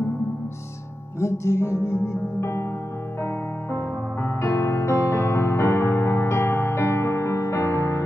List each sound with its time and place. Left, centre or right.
1.2 s music: left
3.7 s music: left